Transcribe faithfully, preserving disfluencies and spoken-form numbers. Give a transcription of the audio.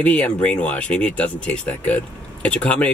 Maybe I'm brainwashed. Maybe it doesn't taste that good. It's a combination.